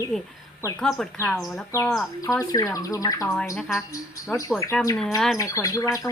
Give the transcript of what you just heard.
ปวดข้อปวดเข่าแล้วก็ข้อเสื่อมรูมาตอยด์นะคะลดปวดกล้ามเนื้อในคนที่ว่าต้อง